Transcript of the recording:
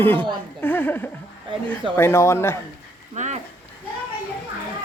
นอนกันไปรีสอร์ท ไปนอนนะ มาด